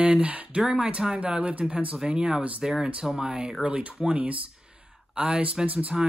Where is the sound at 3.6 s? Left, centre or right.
Right.